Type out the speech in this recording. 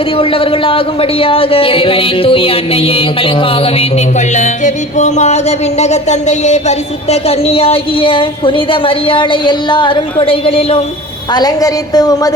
உள்ளவர்களாகும்படியாக இறைவனின் தூய அன்னையே எங்களுக்காக வேண்டிக் கொள்ளும். ஜெபிப்போமாக. விண்ணக தந்தையே, பரிசுத்த கன்னியாகிய புனித மரியாளை எல்லா அருள் கொடைகளிலும் அலங்கரித்து உமது